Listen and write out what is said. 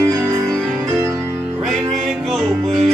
Rain, rain, go away.